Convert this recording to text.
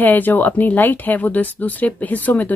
है, जो अपनी लाइट है, वो दूसरे हिस्सों में।